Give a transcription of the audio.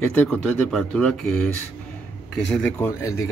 Este es el control de temperatura, que es el de.